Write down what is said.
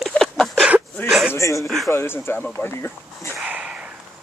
He's probably listening to I'm a Barbie Girl.